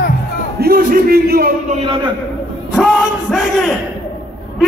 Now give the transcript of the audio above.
이것이 민주화 운동이라면 전 세계.